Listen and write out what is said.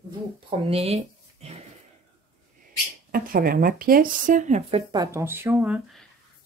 Vous promener à travers ma pièce. Ne faites pas attention, hein.